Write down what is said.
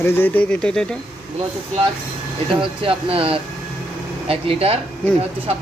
আর এই যে এটা এটা এটা এটা এগুলো হচ্ছে ফ্লাক্স, এটা হচ্ছে আপনার 1 লিটার, এটা হচ্ছে 7।